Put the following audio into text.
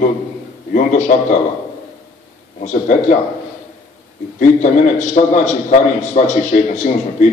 I on došaptava. On se petlja. I pita mene šta znači Karin svačiji šejtan, sinoć me pitao.